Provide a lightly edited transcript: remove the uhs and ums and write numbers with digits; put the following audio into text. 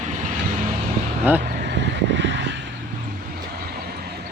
Ha?